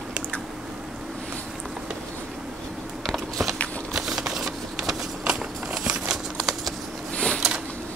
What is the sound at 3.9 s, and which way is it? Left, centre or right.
Shuffling cards, centre.